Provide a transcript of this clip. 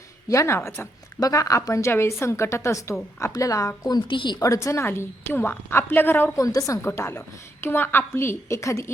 या नावाचा. बघा, आपण ज्यावेळी संकटात असतो, आपल्याला कोणतीही अडचण आली किंवा आपल्या घरावर कोणतं संकट आलं किंवा आपली एखादी